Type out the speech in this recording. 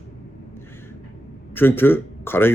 Çünkü